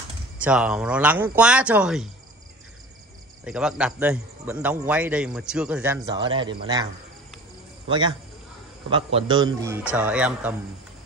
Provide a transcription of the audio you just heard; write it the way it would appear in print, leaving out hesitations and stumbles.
Chờ mà nó nắng quá trời. Đây các bác đặt đây, vẫn đóng quay đây mà chưa có thời gian dở đây để mà làm. Các bác nhá. Các bác còn đơn thì chờ em tầm.